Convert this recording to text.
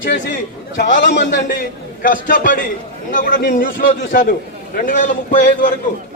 చేసి చాలా మంది అండి కష్టపడి, నిన్న కూడా నేను న్యూస్ లో చూశాను, 2035 వరకు.